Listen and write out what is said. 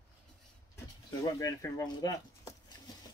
So there won't be anything wrong with that.